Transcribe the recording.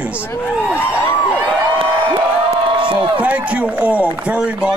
So thank you all very much.